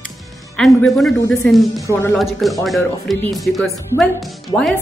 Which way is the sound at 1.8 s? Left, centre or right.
Centre.